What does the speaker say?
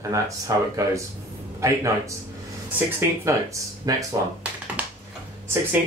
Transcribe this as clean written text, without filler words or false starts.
And that's how it goes. 8 notes. 16th notes, next one. 16th